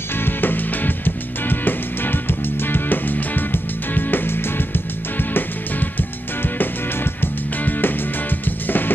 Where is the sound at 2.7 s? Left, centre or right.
Left.